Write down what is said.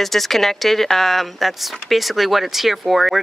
Is disconnected. That's basically what it's here for. We're